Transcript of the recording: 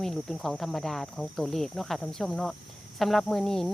มีหลุดเป็นของธรรมดาของตัวเลขเนาะค่ะท่านผู้ชมเนาะสำหรับมื้อนี้